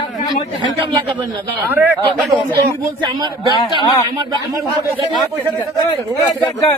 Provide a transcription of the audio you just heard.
Handcuff লাগাবেন না, দাঁড়ান। আমি বলছি আমার ব্যাগটা আমার উপরে।